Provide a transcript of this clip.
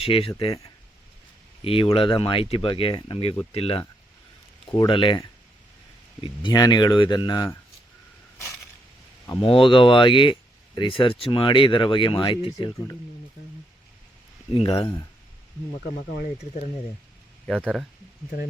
ವಿಶೇಷತೆ ಈ ಹುಳದ ಮಾಹಿತಿ ಬಗ್ಗೆ ನಮಗೆ ಗೊತ್ತಿಲ್ಲ. ಕೂಡಲೇ ವಿಜ್ಞಾನಿಗಳು ಇದನ್ನು ಅಮೋಘವಾಗಿ ರಿಸರ್ಚ್ ಮಾಡಿ ಇದರ ಬಗ್ಗೆ ಮಾಹಿತಿ ತಿಳ್ಕೊಂಡು ಹಿಂಗ. ಮಕ ಮಕ ಒಳ್ಳೆ ಇದ್ರ ಥರನೇ ಇದೆ. ಯಾವ ಥರ? ಈ ಥರ.